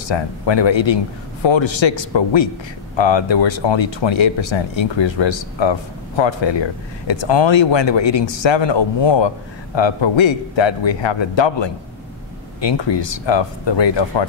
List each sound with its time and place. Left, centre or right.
0.1 s speech: left